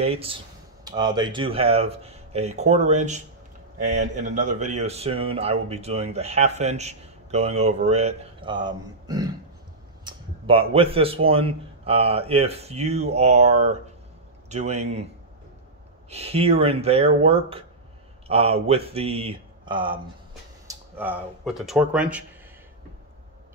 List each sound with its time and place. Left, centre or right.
0.0 s speech: centre
16.1 s speech: centre